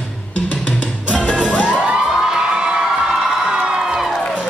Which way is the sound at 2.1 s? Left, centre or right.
Centre.